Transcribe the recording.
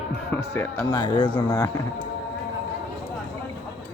সেটা না।